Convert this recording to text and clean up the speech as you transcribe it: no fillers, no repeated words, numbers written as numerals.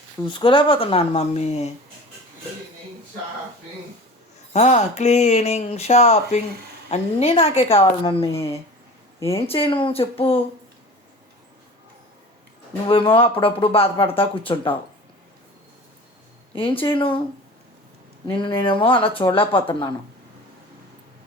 చూసుకోలేకపోతున్నాను mummy. Cleaning, shopping అన్నీ నాకే కావాలి మమ్మీ. ఏం చేయను చెప్పు? నువ్వేమో అప్పుడప్పుడు బాధపడతా కూర్చుంటావు. ఏం చేయను? నిన్ను నేనేమో అలా చూడలేకపోతున్నాను.